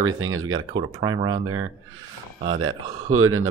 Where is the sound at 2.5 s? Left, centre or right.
Right.